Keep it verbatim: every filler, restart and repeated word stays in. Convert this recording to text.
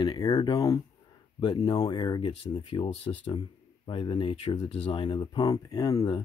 An air dome, but no air gets in the fuel system by the nature of the design of the pump and the